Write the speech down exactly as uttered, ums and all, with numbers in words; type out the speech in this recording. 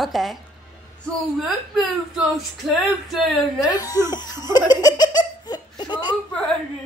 Okay. So that means us can't say electric train. So bad.